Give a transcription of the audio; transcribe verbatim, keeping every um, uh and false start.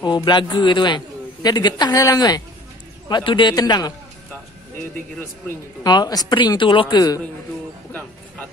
Oh, belaga tu kan. Dia ada getah dalam tu kan? Waktu dia tendang tu. Tak, dia, dia kira spring itu. Oh, spring tu locker. Spring itu bukan.